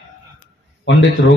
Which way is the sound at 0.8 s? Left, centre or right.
Left.